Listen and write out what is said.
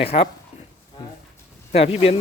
ครับ แต่พี่เบนซ์